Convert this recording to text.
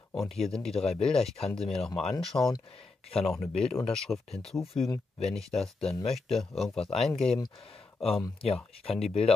Und hier sind die drei Bilder. Ich kann sie mir nochmal anschauen. Ich kann auch eine Bildunterschrift hinzufügen, wenn ich das denn möchte, irgendwas eingeben. Ja, ich kann die Bilder